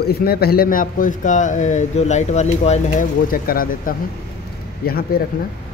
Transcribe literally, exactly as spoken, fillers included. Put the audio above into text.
इसमें पहले मैं आपको इसका जो लाइट वाली कॉइल है वो चेक करा देता हूँ। यहाँ पे रखना।